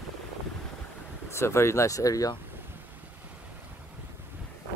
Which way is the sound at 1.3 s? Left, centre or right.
Left.